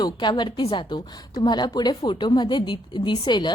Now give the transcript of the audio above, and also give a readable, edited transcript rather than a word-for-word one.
डोक्यावरती जातो. तुम्हाला पुढे फोटोमध्ये दिसेल.